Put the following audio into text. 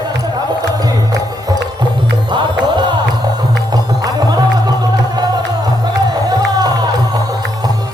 जास्त घाबरतो आम्ही. हात जोडा आणि मनापासून जोडा, टाळ्या वाजवा. सगळे, ये बा.